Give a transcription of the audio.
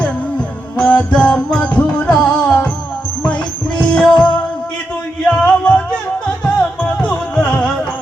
ಜನ್ಮದ ಮಧುರ ಮೈತ್ರಿಯೋ. ಇದು ಯಾವ ಜನ್ಮದ ಮಧುರ.